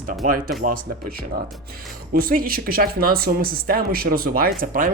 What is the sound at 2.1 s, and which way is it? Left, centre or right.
Speech, right.